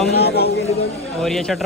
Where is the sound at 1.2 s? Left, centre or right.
Centre.